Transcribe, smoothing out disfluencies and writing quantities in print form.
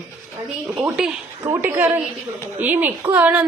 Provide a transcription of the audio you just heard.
കൂട്ടി കൂട്ടിക്കയറി ഈ മിക്കുവാണ്.